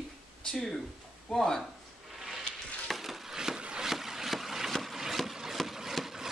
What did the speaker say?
2, 1.